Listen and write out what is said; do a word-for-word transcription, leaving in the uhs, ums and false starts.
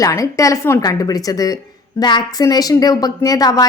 Telephone കണ്ടുപിടിച്ചത്. വാക്സിനേഷന്റെ ഉപജ്ഞാതാവായ.